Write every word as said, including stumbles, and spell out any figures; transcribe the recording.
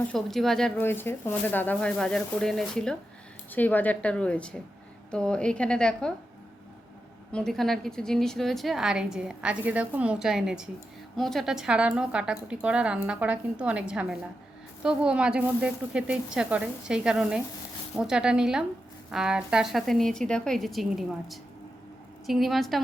সবজি বাজার রয়েছে, তোমাদের দাদাভাই বাজার করে এনেছিল, সেই বাজারটা রয়েছে। তো এইখানে দেখো মুদিখানার কিছু জিনিস রয়েছে। আর এই যে আজকে দেখো মোচা এনেছি। মোচাটা ছাড়ানো, কাটাকুটি করা, রান্না করা কিন্তু অনেক ঝামেলা, তবুও মাঝে মধ্যে একটু খেতে ইচ্ছা করে, সেই কারণে মোচাটা নিলাম। আর তার সাথে নিয়েছি দেখো এই যে চিংড়ি মাছ। চিংড়ি মাছটা।